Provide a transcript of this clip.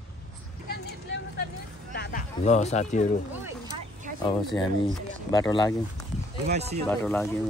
ल साथीहरू, अब चाहिँ हामी बाटो लाग्यौँ, बाटो लाग्यौँ।